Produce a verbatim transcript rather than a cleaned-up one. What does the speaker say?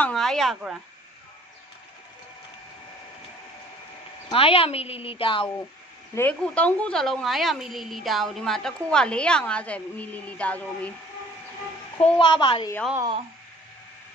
ငါးရာ gram ငါးရာမီလီလီတာကိုလေးခုသုံးခုစလုံးငါးရာမီလီလီတာကိုဒီမှာတစ်ခုကလေးရာ့ငါးဆယ်မီလီလီတာဆိုပြီးခိုးသွားပါလေရော။